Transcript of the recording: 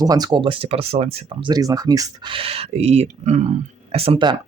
Луганської області переселенці там з різних міст і СМТ.